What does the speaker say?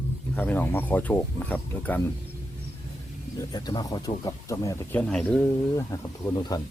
พาพี่น้องมาขอโชคนะครับด้วยกัน เดี๋ยวแอดจะมาขอโชคกับเจ้าแม่ตะเคียนไห่เด้อนะครับทุกคนทุกท่าน